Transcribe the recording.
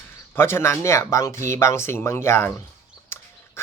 เพราะฉะนั้นเนี่ยบางทีบางสิ่งบางอย่าง